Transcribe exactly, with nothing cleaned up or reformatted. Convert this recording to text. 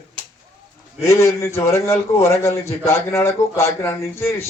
వేలేరు నుంచి వరంగల్కు, వరంగల్ నుంచి కాకినాడకు, కాకినాడ నుంచి.